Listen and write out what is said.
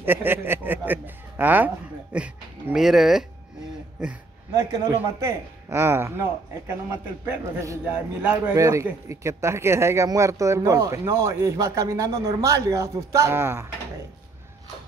¿Ah? Mire, ve. No es que no lo maté. Ah. No, es que no maté el perro, es ya es milagro de Dios que... ¿Y qué tal que se haya muerto del golpe? No, iba caminando normal, asustado. Ah. Sí.